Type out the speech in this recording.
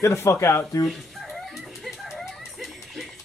Get the fuck out, dude.